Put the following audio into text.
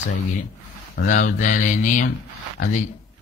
സൗകര്യം. അള്ളാഹു തആല ഇനിയും അത്.